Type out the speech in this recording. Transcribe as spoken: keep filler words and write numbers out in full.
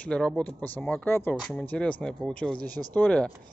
Работу по самокату. В общем, интересная получилась здесь история.